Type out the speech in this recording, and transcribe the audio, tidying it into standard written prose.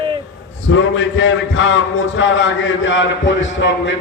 শ্রমিকের ঘাম মোছার আগে যার পরিশ্রম।